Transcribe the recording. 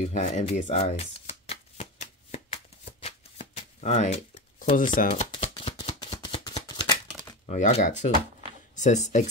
You've had envious eyes. All right, close this out. Oh, y'all got two. It says